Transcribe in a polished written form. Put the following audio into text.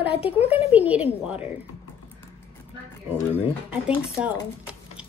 I think we're gonna be needing water. Oh, really? I think so.